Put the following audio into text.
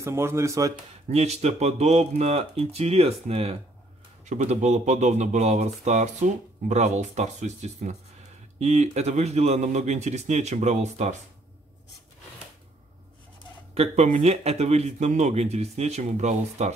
Можно рисовать нечто подобное интересное. Чтобы это было подобно Бравл Старсу. Бравл Старсу, естественно. И это выглядело намного интереснее, чем Бравл Старс. Как по мне, это выглядит намного интереснее, чем у Бравл Старс.